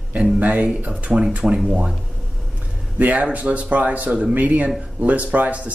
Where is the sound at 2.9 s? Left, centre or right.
Right.